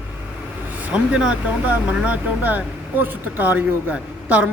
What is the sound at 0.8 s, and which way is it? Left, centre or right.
Speech, centre.